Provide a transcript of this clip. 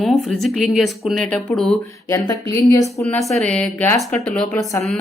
Fridge clean చేసుకునేటప్పుడు ఎంత clean చేసుకున్నా సరే గ్యాస్ కట్టు లోపల సన్న.